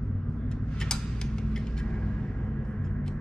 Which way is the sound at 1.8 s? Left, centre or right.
Left.